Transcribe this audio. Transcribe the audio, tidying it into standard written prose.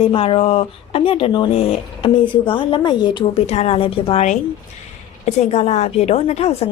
မှာတော့အမြတ်တနိုးနဲ့အမေစုကလက်မှတ်ရေးထိုးပေးထားတာလည်းဖြစ်ပါတယ်။အချိန်ကာလအဖြစ်တော့2015။